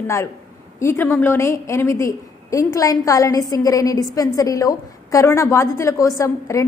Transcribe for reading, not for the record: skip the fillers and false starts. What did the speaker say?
ఈ క్రమంలోనే 8 incline colony Singareni డిస్పెన్సరీలో corona బాధితుల కోసం